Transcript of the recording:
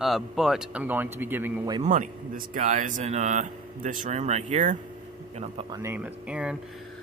But I'm going to be giving away money. This guy is in this room right here. I'm gonna put my name as Aaron.